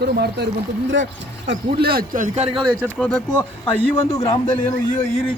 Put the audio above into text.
ಮಾಡ್ತಾ ಇರುವಂಥದ್ದು. ಅಂದರೆ ಕೂಡಲೇ ಅಧಿಕಾರಿಗಳು ಎಚ್ಚೆತ್ಕೊಳ್ಬೇಕು. ಈ ಒಂದು ಗ್ರಾಮದಲ್ಲಿ ಏನು ಈ ಈ ರೀತಿ.